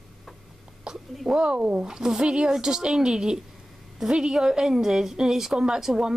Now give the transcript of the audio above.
Whoa, the video just ended. The video ended and it's gone back to 1